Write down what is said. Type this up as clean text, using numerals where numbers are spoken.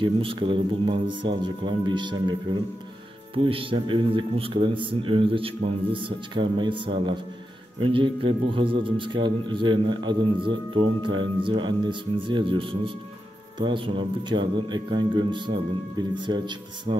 Muskaları bulmanızı sağlayacak olan bir işlem yapıyorum. Bu işlem evinizdeki muskaların sizin önünüze çıkarmayı sağlar. Öncelikle bu hazırladığımız kağıdın üzerine adınızı, doğum tarihinizi ve anne isminizi yazıyorsunuz. Daha sonra bu kağıdın ekran görüntüsünü alın, bilgisayar çıktısını alın.